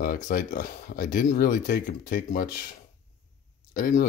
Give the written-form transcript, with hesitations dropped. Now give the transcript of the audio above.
Because I didn't really take much. I didn't really.